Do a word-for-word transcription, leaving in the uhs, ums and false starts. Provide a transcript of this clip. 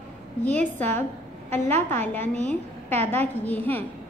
ये सब अल्लाह ताला ने पैदा किए हैं।